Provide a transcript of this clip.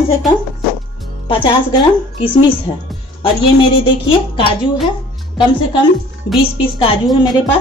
से कम 50 ग्राम किशमिश है। और ये मेरे देखिए काजू है, कम से कम 20 पीस काजू है मेरे पास।